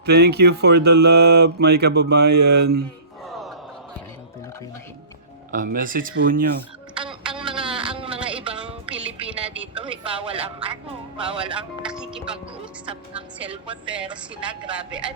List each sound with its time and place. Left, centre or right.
0.0 s speech: right
3.2 s a sound: centre
5.5 s speech: right
7.0 s music: centre
7.6 s a sound: centre
8.3 s music: centre
9.5 s a sound: centre
11.3 s speech: centre
11.8 s music: centre
13.8 s speech: centre
14.1 s speech: centre